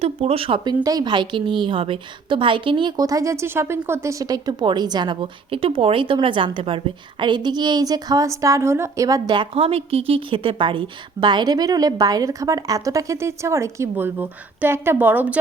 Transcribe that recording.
পুরো শপিংটাই ভাইকে নিয়েই হবে। তো ভাইকে নিয়ে কোথায় যাচ্ছি শপিং করতে সেটা একটু পরেই জানাবো, একটু পরেই তোমরা জানতে পারবে। আর এদিকে এই যে খাওয়া স্টার্ট হলো, এবার দেখো আমি কি কি খেতে পারি। বাইরে বেরোলে বাইরের খাবার এতটা খেতে ইচ্ছা করে কি বলবো। তো একটা বরফ।